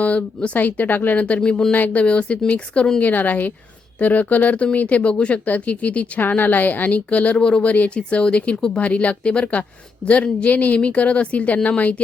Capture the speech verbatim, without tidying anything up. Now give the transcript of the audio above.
साहित्य टाकल्यानंतर मी पुन्हा एकदा व्यवस्थित मिक्स करून घेणार आहे. तर कलर तुम्ही इथे बघू शकता की किती छान आला आहे आणि कलरबरोबर याची चव देखील खूप भारी लागते बरं का. जर जे नेहमी करत असतील त्यांना माहिती.